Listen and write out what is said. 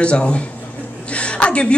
Years old. I give you.